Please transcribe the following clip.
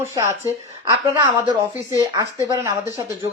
সমস্যা আছে, আপনারা আমাদের অফিসে আসতে পারেন, আমাদের সাথে।